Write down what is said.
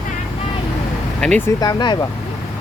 อันนี้ซื้อตามได้ป่ะ?